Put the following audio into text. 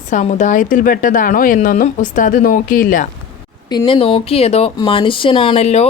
സമുദായത്തിൽപ്പെട്ടതാണോ എന്നൊന്നും ഉസ്താദ് നോക്കിയില്ല. പിന്നെ നോക്കിയതോ മനുഷ്യനാണല്ലോ.